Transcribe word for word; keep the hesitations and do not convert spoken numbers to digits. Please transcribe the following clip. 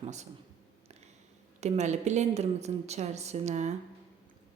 Deməli, blenderimizin içərisinə.